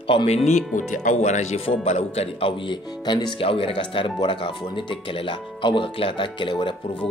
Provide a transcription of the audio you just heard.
Ɔ, mais ni o tɛ aw arranger, fɔ balawu ka di aw ye, tandis que aw yɛrɛ ka star bɔra k'a fɔ ne tɛ kɛlɛ la, aw bɛ ka tila ka taa kɛlɛ wɛrɛ provoquer.